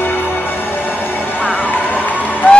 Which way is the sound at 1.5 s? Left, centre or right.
Left.